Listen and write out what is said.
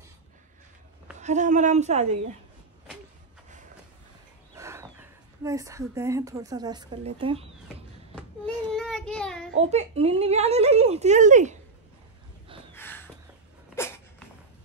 आराम आराम से आ जाइए। गाइस थक गए हैं, थोड़ा सा रेस्ट कर लेते हैं। ओपे नींद भी आने लगी इतनी जल्दी।